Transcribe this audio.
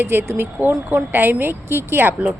যে তুমি কোন কোন টাইমে কি কি আপলোড।